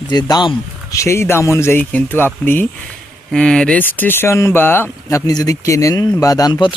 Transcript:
যে দাম, সেই দাম অনুযায়ী কিন্তু আপনি রেজিস্ট্রেশন বা আপনি যদি কেনেন বা দানপত্র।